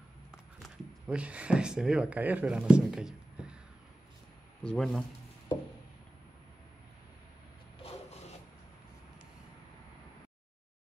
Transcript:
Uy, se me iba a caer, pero no se me cayó. Pues bueno.